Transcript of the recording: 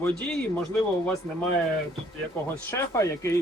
Водій, можливо, у вас немає тут якогось шефа, який